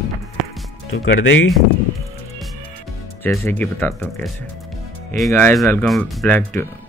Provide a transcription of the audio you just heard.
तो कर देगी। जैसे कि बताता हूँ कैसे। Hey guys, welcome back to.